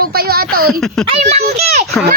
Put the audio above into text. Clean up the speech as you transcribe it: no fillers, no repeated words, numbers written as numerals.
Payo atoy. Ay, manggi!